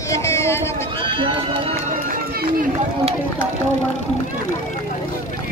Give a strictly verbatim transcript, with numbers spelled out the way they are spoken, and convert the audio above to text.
Tacloban. From Barangay nineteen, San Jose, Tacloban City.